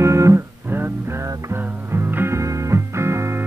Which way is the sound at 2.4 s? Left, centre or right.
Right.